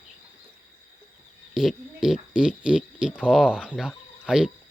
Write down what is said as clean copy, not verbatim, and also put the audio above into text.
อีก อีก อีก อีก อีก พอเนาะ เอาอีก